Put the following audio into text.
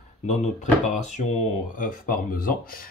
Dans notre préparation œuf parmesan.